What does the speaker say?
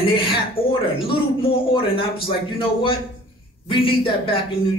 And they had order, a little more order. And I was like, you know what? We need that back in New